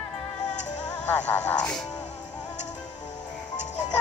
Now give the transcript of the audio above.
Ha ha ha.